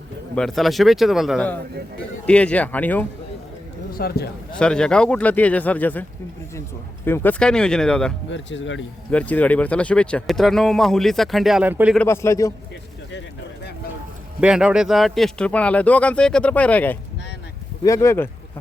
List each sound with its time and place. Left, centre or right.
0.3 s speech: centre
3.9 s speech: left
4.5 s speech: centre
8.3 s speech: left
9.0 s speech: centre
11.9 s a man's voice: centre
14.4 s a man's voice: centre